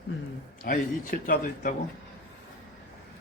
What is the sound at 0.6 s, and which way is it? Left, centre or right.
A man's voice, left.